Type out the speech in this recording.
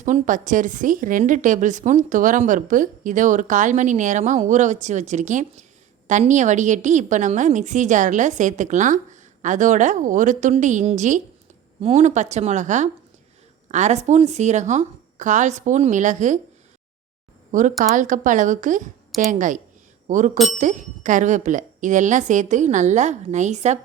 Spoon பச்சரிசி, 2 table spoon துவரம்பருப்பு. இதை ஒரு 1/4 மணி நேரமாக ஊற வச்சு வச்சுருக்கேன். தண்ணியை வடிகட்டி இப்போ நம்ம மிக்சி ஜாரில் சேர்த்துக்கலாம். அதோட ஒரு துண்டு இஞ்சி, 3 பச்சை மிளகா, அரை ஸ்பூன் சீரகம், 1/4 ஸ்பூன் மிளகு, ஒரு 1/4 கப் அளவுக்கு தேங்காய், ஒரு கொத்து கருவேப்பிலை, இதெல்லாம் சேர்த்து நல்லா நைஸாக.